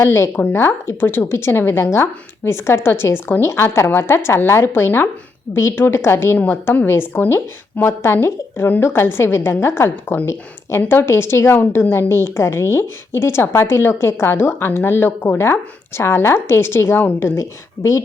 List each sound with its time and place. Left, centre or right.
0.0 s a woman's voice: left
6.3 s a woman's voice: left